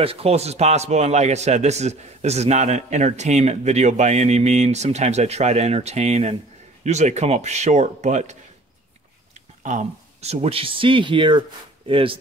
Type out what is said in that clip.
As close as possible, and like I said, this is not an entertainment video by any means. Sometimes I try to entertain and usually I come up short, but so what you see here is